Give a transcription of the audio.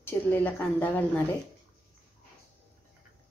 चिरलेला कांदा घालणार आहे.